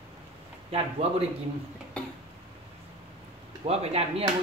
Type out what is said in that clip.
ย้านผัวบ่ได้กิน ผัวก็ย้านเมียบ่